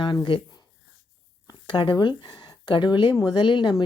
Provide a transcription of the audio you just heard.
4. கடவுளே முதலில்.